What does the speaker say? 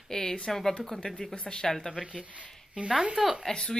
E siamo proprio contenti di questa scelta perché intanto è sui